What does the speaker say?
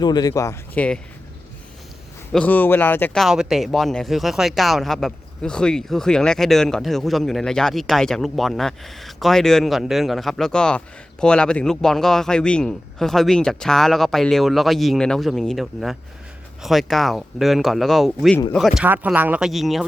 ดูเลยดีกว่าโอเค ก็คือเวลาเราจะก้าวไปเตะบอลเนี่ยคือค่อยๆก้าวนะครับแบบคืออย่างแรกให้เดินก่อนถ้าเกิดผู้ชมอยู่ในระยะที่ไกลจากลูกบอลนะก็ให้เดินก่อนเดินก่อนนะครับ แล้วก็พอเวลาไปถึงลูกบอลก็ค่อยๆวิ่ง ค่อยๆวิ่งจากช้าแล้วก็ไปเร็วแล้วก็ยิงเลยนะผู้ชมอย่างนี้เดี๋ยวนะ ค่อยก้าวเดินก่อนแล้วก็วิ่งแล้วก็ชาร์จพลังแล้วก็ยิงเงี้ยครับ